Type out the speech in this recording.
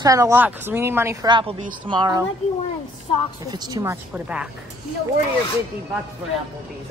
Spend a lot because we need money for Applebee's tomorrow. I might be wearing socks. If it's too much, put it back. 40 or 50 bucks for Applebee's.